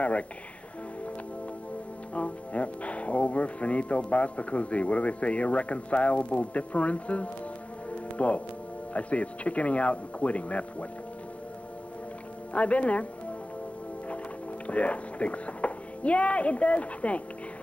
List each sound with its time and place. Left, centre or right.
2.1 s speech: left
7.9 s music: left
8.9 s speech: left
12.5 s speech: left
14.7 s speech: left